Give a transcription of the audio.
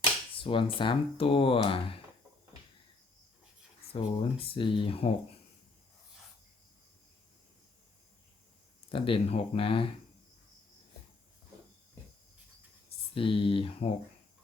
ส่วน 3 ตัว 0 4 6 ถ้าเด่น 6 นะ 4 6